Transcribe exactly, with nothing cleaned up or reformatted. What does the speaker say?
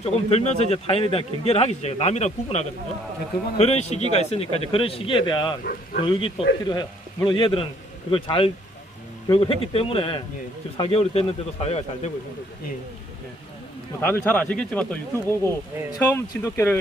조금 들면서 이제 타인에 대한 경계를 하기 시작해요. 남이랑 구분하거든요. 네, 그거는 그런 시기가 있으니까 이제 그런 시기에 대한 교육이 또 필요해요. 물론 얘들은 그걸 잘 교육을 했기 때문에 예. 지금 사 개월이 됐는데도 사회가 잘 되고 있는 거죠. 예. 예. 뭐 다들 잘 아시겠지만 또 유튜브 보고 예. 처음 진돗개를.